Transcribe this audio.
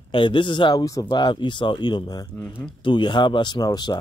Hey, this is how we survive Esau Edom, man. Through Yahweh Shema.